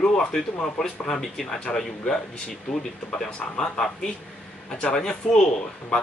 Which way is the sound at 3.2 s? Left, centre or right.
Centre.